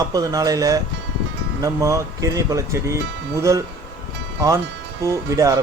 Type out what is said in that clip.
40 நாளையில் நம்ம கிருணி பழச்செடி முதல் ஆண் பூ விட.